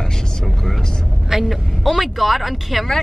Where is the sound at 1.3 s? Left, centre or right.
Centre.